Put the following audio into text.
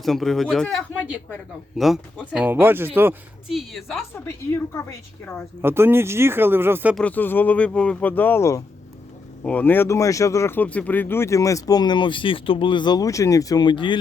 Хлопцям пригодяться. Оце Ахмадік передав. Да? Оце О, бачиш, то ці засоби і рукавички різні. А то ніч їхали, вже все просто з голови повипадало. О, ну я думаю, зараз вже хлопці прийдуть і ми спомнимо всіх, хто були залучені в цьому ділі.